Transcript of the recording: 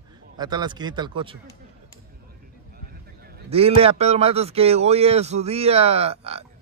Ahí está en la esquinita el coche. Dile a Pedro Maletas que hoy es su día.